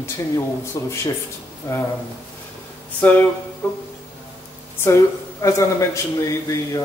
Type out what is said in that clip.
Continual sort of shift. So as Anna mentioned, the